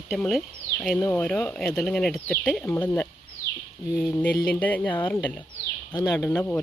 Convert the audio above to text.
നമ്മൾ അതിൽ നിന്ന് ഓരോ ഇതളിങ്ങനെ എടുത്തിട്ട് നമ്മൾ ഈ നെല്ലിന്റെ ഞാറുണ്ടല്ലോ, അത് നടുന്ന പോലെ.